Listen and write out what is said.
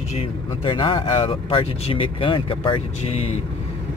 De lanterna, a parte de mecânica, a parte de